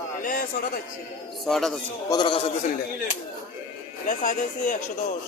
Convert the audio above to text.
এটা ছটা যাচ্ছে। 6টা যাচ্ছে। কত টাকা চাইতেছেন এটা? এটা চাইতেছি 110।